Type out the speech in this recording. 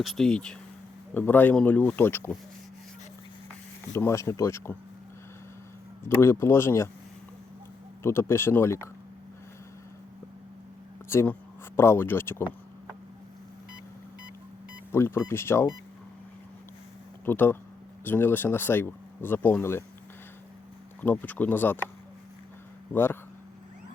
Стоїть. Вибираємо нульову точку. Домашню точку. В друге положення. Тут пише нолік. Цим вправо джойстиком. Пульт пропіщав. Тут змінилося на save. Заповнили. Кнопочку назад. Вверх.